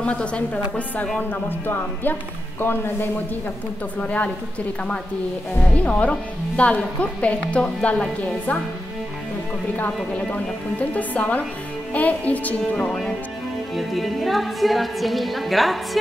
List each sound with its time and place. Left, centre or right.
0.0 s a woman's voice: centre
1.3 s music: left
2.6 s speech: left
4.0 s music: centre
5.9 s a woman's voice: centre
11.0 s music: left
13.7 s a woman's voice: centre